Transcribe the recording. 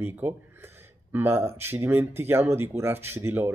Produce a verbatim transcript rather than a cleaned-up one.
Ma ci dimentichiamo di curarci di loro.